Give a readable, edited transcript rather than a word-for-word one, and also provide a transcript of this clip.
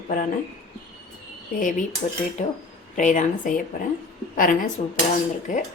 சூப்பரான baby potato fry தாங்க செய்ய போகிறேன். பாருங்கள், சூப்பராக வந்திருக்கு.